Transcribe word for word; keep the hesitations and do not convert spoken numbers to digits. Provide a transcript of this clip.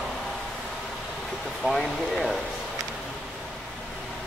Look at the fine hairs.